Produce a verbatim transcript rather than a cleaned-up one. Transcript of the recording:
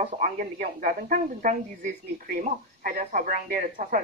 Anggen dige ongja dingtang dingtang disease ni cream o haida sabrang de chasa.